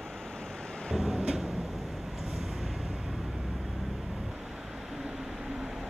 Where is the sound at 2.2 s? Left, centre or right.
Centre.